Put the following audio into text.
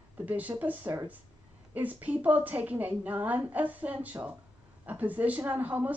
The bishop asserts, is people taking a non-essential, a position on